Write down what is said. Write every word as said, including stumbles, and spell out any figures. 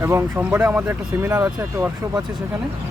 এবং সোমবারে আমাদের একটা সেমিনার আছে, একটা ওয়ার্কশপ আছে সেখানে।